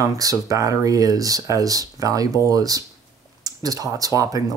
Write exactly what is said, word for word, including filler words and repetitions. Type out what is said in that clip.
Chunks of battery is as valuable as just hot swapping the